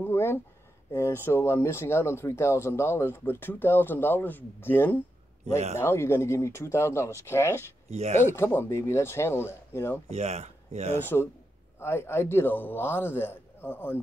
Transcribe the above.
Grand, and so I'm missing out on $3,000, but $2,000 then, right now, you're going to give me $2,000 cash? Yeah. Hey, come on, baby, let's handle that, you know? Yeah, yeah. And so I did a lot of that on.